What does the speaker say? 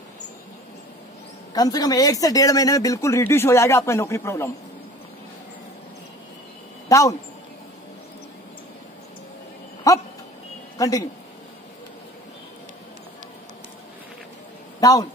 कम से कम 1 से 1.5 महीने में बिल्कुल रिड्यूस हो जाएगा आपका नौकरी problem. Down, up, continue, down.